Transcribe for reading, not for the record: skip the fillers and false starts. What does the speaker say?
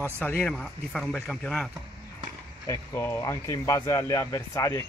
A salire, ma di fare un bel campionato. Ecco, anche in base alle avversarie.